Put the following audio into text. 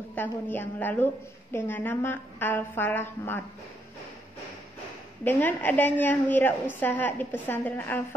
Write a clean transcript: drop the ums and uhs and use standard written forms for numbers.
Tahun yang lalu dengan nama Al-Falah Mart. Dengan adanya wirausaha di pesantren.